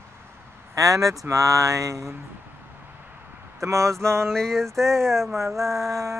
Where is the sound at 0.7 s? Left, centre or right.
Right.